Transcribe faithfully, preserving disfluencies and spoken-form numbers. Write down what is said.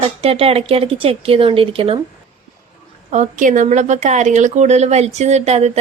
കറക്റ്റായിട്ട് ഇടയ്ക്കിടയ്ക്ക് ചെക്ക് ചെയ്തുകൊണ്ടിരിക്കണം. ഓക്കെ, നമ്മളപ്പോൾ കാര്യങ്ങൾ കൂടുതൽ വലിച്ചു നീട്ടാതെ.